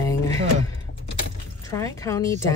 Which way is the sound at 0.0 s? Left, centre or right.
Centre.